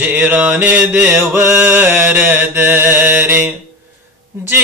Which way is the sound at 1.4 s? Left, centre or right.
Centre.